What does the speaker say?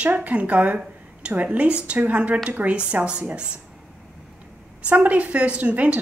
Can go to at least 200 degrees Celsius. Somebody first invented